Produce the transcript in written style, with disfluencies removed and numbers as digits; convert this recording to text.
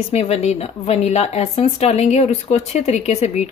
इसमें vanilla essence डालेंगे और उसको अच्छे तरीके से बीट।